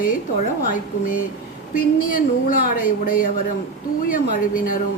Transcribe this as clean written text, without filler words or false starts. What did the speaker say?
தொழ வாய்க்குமே. பின்னிய நூலாடை உடையவரும் தூய மழுவினரும்.